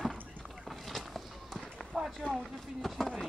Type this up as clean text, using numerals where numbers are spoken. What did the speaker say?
Face, mă, depinde ce vrei.